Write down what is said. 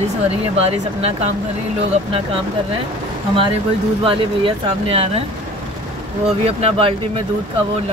बारिश हो रही है, बारिश अपना काम कर रही है, लोग अपना काम कर रहे हैं। हमारे कोई दूध वाले भैया सामने आ रहे हैं, वो भी अपना बाल्टी में दूध का वो।